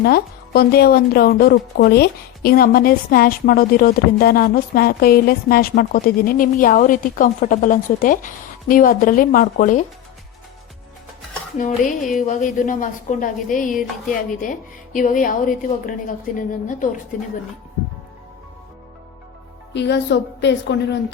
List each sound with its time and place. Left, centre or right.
0.0 s speech: left
11.6 s speech: left
19.7 s a woman's voice: left